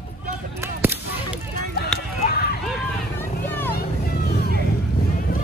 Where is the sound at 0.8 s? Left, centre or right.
Centre.